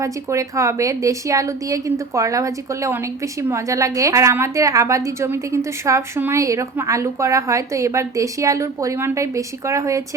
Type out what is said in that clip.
ভাজি করে খাওয়াবে। দেশি আলু দিয়ে কিন্তু করলা ভাজি করলে অনেক বেশি মজা লাগে। আর আমাদের আবাদি জমিতে কিন্তু সব সময় এরকম আলু করা হয়, তো এবার দেশি আলুর পরিমাণটাই বেশি করা হয়েছে।